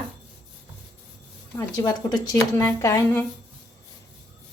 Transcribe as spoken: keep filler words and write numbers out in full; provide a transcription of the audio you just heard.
अजिबात कुठं चीर नाही, काय नाही.